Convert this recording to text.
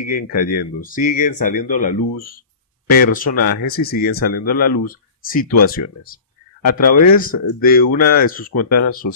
Siguen cayendo, siguen saliendo a la luz personajes y siguen saliendo a la luz situaciones. A través de una de sus cuentas